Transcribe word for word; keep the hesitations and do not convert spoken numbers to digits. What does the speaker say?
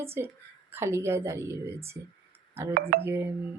খালি গায়ে দাঁড়িয়ে রয়েছে। আর ওইদিকে।